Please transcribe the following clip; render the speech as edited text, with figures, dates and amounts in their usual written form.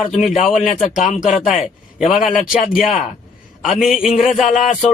तुम्ही डावलण्याचं काम करत आहे. हे बघा, लक्षात घ्या, आम्ही इंग्रजाला.